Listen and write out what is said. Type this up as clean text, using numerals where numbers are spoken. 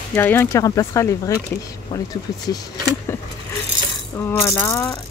Il n'y a rien qui remplacera les vraies clés pour les tout petits. Voilà.